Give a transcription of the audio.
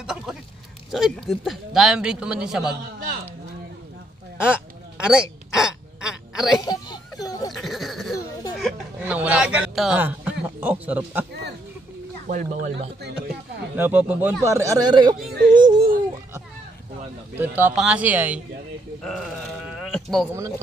Sakit. Dami blade pa man din sa bag. Ah, aray. Ah, aray. Nang wala ko ito. Ah, oh, sarap ah. Walba, walba. Napapabuan pa, aray, aray, aray. Totoo pa nga siya ay. Bawa ka mo.